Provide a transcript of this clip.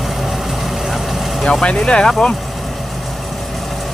ครับเดี๋ยวไปเรื่อยๆครับผม